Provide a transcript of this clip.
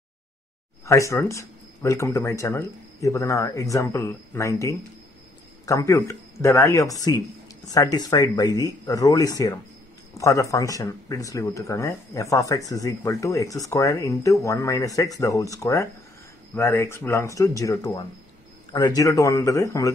Hi students, welcome to my channel. இது பார்த்தீங்கன்னா example 19. Compute the value of c satisfied by the Rolle's theorem for the function அப்படின்னு சொல்லி கொடுத்துருக்காங்க. F of x is equal to x square into 1 minus x the whole square, where x belongs to 0 to 1. அந்த 0 to 1ன்றது நம்மளுக்கு.